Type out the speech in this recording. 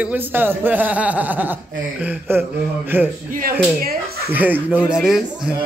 What's up? Hey, you know who he is? You know who that is?